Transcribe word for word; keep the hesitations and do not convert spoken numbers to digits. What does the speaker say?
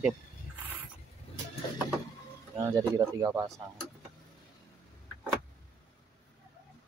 Nah, jadi kita tiga pasang.